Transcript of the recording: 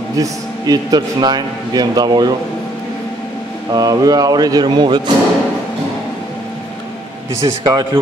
This E39 BMW, we already removed it. This is how it looks.